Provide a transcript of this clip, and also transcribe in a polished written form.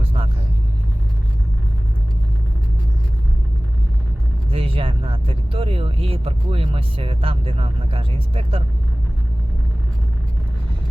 Знакові. Заїжджаємо на територію і паркуємося там, де нам накаже інспектор.